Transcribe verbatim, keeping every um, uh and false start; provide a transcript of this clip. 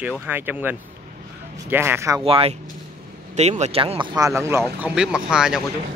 Triệu hai trăm nghìn. Giả hạt Hawaii, tím và trắng, mặt hoa lẫn lộn, không biết mặt hoa nha cô chú.